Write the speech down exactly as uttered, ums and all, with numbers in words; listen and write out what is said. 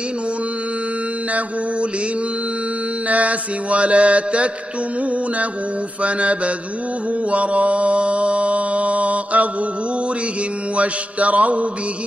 لتبيننه للناس ولا تكتمونه فنبذوه وراء ظهورهم واشتروا به.